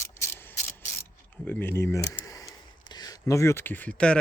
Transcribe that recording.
Wymienimy nowiutki filterek.